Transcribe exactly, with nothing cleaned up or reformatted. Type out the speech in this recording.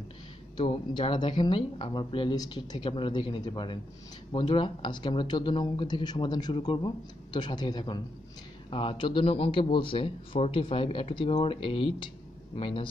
তো যারা দেখেন নাই, আমার প্লে লিস্ট থেকে আপনারা দেখে নিতে পারেন। বন্ধুরা, আজকে আমরা চোদ্দো নং অঙ্ক থেকে সমাধান শুরু করব, তো সাথেই থাকুন। চোদ্দো নং অঙ্কে বলছে forty five a to the power eight minus.